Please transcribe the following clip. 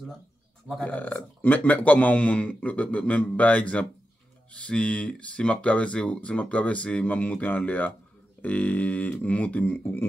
Ou pa ka travèse ankò. Men kòman yon moun, men pa egzanp, si m ap travèse, si m ap travèse, m ap moute anlè a, e m moute.